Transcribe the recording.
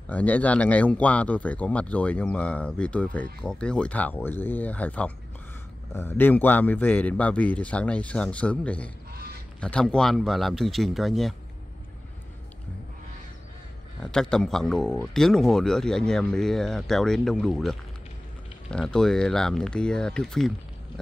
Nhẽ ra là ngày hôm qua tôi phải có mặt rồi, nhưng mà vì tôi phải có cái hội thảo ở dưới Hải Phòng, đêm qua mới về đến Ba Vì thì sáng nay sang sớm để tham quan và làm chương trình cho anh em. Chắc tầm khoảng độ tiếng đồng hồ nữa thì anh em mới kéo đến đông đủ được. Tôi làm những cái thước phim.